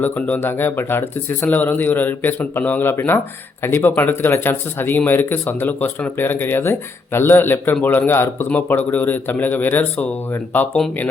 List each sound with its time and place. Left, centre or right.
0.0 s speech: centre
0.4 s speech: left